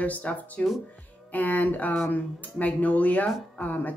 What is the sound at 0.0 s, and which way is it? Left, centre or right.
Speech, left.